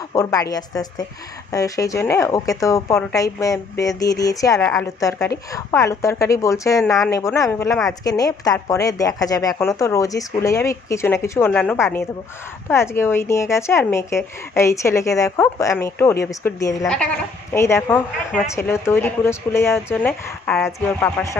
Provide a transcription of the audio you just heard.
ওর বাড়ি আসতে আসতে। সেই জন্যে ওকে তো পরোটাই দিয়ে দিয়েছি আর আলুর তরকারি। ও আলুর তরকারি বলছে না নেবো না, আমি বললাম আজকে নে, তারপরে দেখা যাবে, এখনও তো রোজই স্কুলে যাবি, কিছু না কিছু অন্যান্য বানিয়ে দেবো। তো আজকে ওই নিয়ে গেছে। আর মেয়েকে, এই ছেলেকে দেখো আমি একটু ওরিও বিস্কুট দিয়ে দিলাম। এই দেখো আমার ছেলেও তৈরি পুরো স্কুলে যাওয়ার জন্যে। আর আজকে ওর পাপার সঙ্গে।